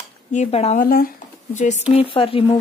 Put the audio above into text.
ये बड़ा वाला जो इसमें फर रिमूव।